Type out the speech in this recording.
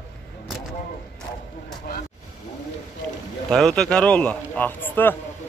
Toyota Corolla aq tústi.